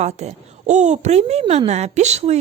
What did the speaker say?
О, прийми мене, пішли.